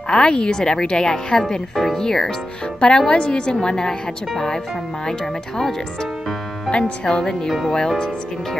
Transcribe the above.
I use it every day. I have been for years, but I was using one that I had to buy from my dermatologist until the new Royalty Skincare.